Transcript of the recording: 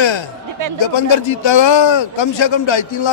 दीपेंद्र जीतेगा, कम से कम 2.5-3 लाख।